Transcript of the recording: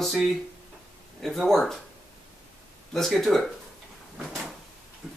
See if it worked. Let's get to it.